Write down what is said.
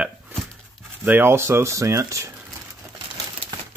They also sent